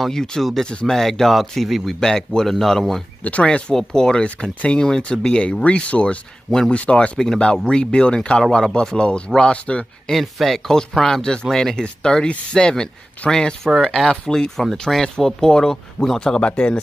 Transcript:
On YouTube, this is Maggdog TV. We back with another one. The transfer portal is continuing to be a resource when we start speaking about rebuilding Colorado Buffaloes roster. In fact, Coach Prime just landed his 37th transfer athlete from the transfer portal. We're going to talk about that in a